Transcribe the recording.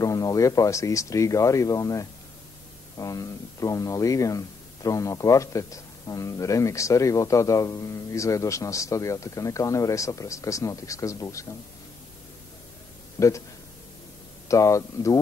Prom no Liepājas, īsti Rīgā arī vēl nē. Un prom no Līviem, prom no kvarteta, un remix arī vēl tādā izveidošanās stadijā, tā ka nekā nevarēja saprast, kas notiks, kas būs. Jā. Bet tā